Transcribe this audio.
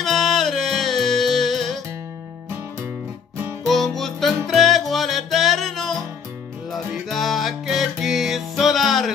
Madre. Con gusto entrego al Eterno la vida que quiso darle.